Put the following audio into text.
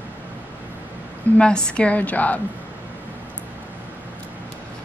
Mascara job.